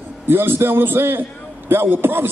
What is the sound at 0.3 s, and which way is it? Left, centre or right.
A man's voice, right.